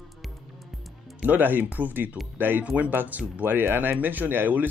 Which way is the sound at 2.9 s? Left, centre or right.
Right.